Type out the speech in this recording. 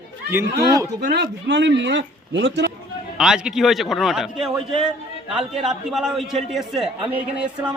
কিন্তু তোকে না মানে মনে হচ্ছে না। আজকে কি হয়েছে ঘটনাটা? আজকে হয়েছে, কালকে রাত্রিবেলা ওই ছেলেটি এসছে, আমি এখানে এসেছিলাম।